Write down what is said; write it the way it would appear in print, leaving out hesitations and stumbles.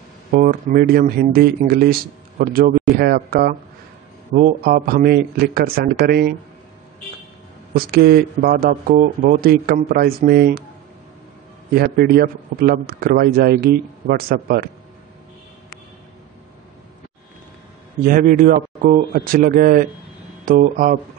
और medium Hindi, English और जो भी है आपका, वो आप हमें लिखकर सेंड करें। उसके बाद आपको बहुत ही कम प्राइस में यह PDF उपलब्ध करवाई जाएगी व्हाट्सएप पर। यह वीडियो आपको अच्छी लगे तो आप।